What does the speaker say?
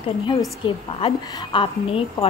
करनी है। और उसके बाद आपने।